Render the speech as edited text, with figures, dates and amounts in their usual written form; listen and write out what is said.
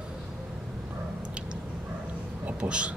Όπως.